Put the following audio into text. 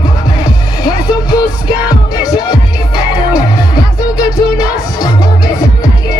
Аз съм пускал, виждам ги. Аз съм като нож, обичам да ги.